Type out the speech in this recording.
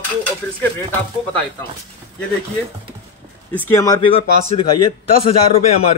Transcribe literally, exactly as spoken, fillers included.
और फिर इसके रेट आपको बता देता हूँ। ये देखिए, इसकी M R P एक बार पास से दिखाइए, दस हजार रुपये एम आर।